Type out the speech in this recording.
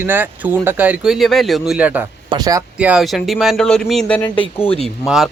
പിന്നെ ചൂണ്ടക്കാർക്ക് വലിയ വിലയൊന്നും ഇല്ലാട്ടാ. പക്ഷെ അത്യാവശ്യം ഡിമാൻഡുള്ള ഒരു മീൻ തന്നെ ഉണ്ട് ഈ കൂരി.